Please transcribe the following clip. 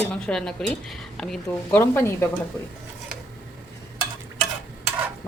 মাংস রান্না করি, আমি কিন্তু গরম পানি ব্যবহার করি।